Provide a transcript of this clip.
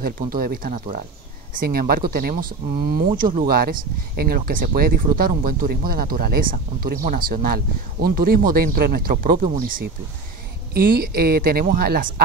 Desde el punto de vista natural. Sin embargo, tenemos muchos lugares en los que se puede disfrutar un buen turismo de naturaleza, un turismo nacional, un turismo dentro de nuestro propio municipio. Y tenemos las